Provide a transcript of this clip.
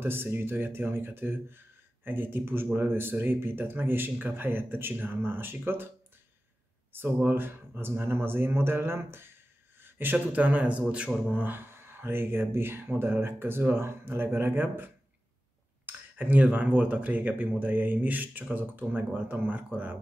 Összegyűjtögeti, amiket ő egy-egy típusból először épített meg, és inkább helyette csinál másikat. Szóval az már nem az én modellem. És hát utána ez volt sorban a régebbi modellek közül a legöregebb. Hát nyilván voltak régebbi modelljeim is, csak azoktól megváltam már korábban.